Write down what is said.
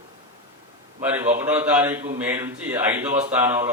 మరి 1వ తారీఖు మే నుంచి 5వ స్థానంలో.